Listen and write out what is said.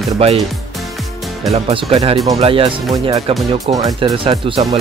Terbaik. Dalam pasukan Harimau Malaya, semuanya akan menyokong antara satu sama.